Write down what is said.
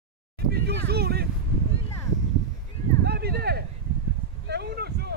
Più soli? Davide! È uno solo!